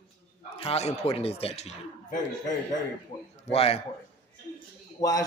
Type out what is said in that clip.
How important is that to you? Very, very, very important. Very Why? Important. Well, as